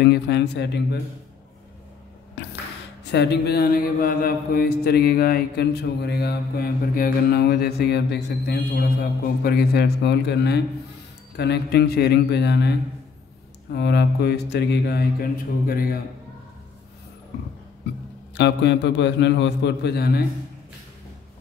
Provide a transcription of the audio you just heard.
Friends setting पर। Setting पे जाने के बाद आपको इस तरीके का आइकन शो करेगा। आपको यहाँ पर क्या करना होगा, जैसे कि आप देख सकते हैं, थोड़ा सा आपको ऊपर की साइड स्क्रॉल करना है, कनेक्टिंग शेयरिंग पे जाना है और आपको इस तरीके का आइकन शो करेगा। आपको यहाँ पर पर्सनल हॉटस्पॉट पर जाना है।